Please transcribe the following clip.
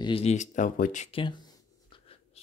Здесь есть тапочки.